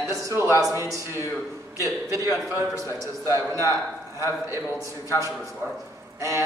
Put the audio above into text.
This tool allows me to get video and photo perspectives that I would not have able to capture before. And